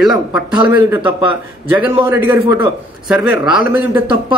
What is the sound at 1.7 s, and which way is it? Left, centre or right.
A man's voice, centre.